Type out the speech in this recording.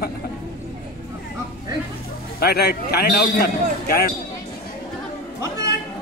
Right, right, candidate out sir, candidate.